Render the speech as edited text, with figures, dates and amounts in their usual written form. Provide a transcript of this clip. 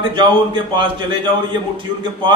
जाओ, उनके पास चले जाओ और ये मुट्ठी उनके पास।